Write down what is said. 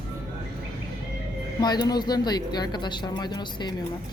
Maydanozlarını da ayıklıyor arkadaşlar. Maydanoz sevmiyor Mert.